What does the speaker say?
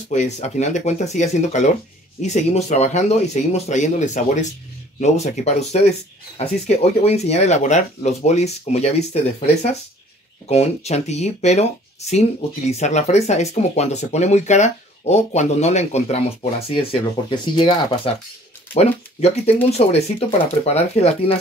Pues a final de cuentas sigue haciendo calor y seguimos trabajando y seguimos trayéndoles sabores nuevos aquí para ustedes. Así es que hoy te voy a enseñar a elaborar los bolis, como ya viste, de fresas con chantilly, pero sin utilizar la fresa. Es como cuando se pone muy cara o cuando no la encontramos, por así decirlo, porque sí llega a pasar. Bueno, yo aquí tengo un sobrecito para preparar gelatina.